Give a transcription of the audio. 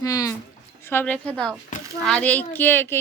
সব রেখে দাও। আর এই কেক।